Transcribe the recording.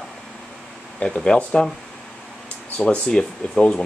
at the valve stem. So let's see if those will